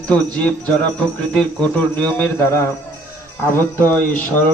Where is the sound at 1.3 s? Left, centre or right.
Centre.